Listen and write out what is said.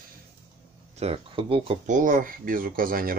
Так, футболка Поло без указания.